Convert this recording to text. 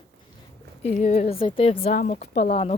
І зайти в замок Паланок.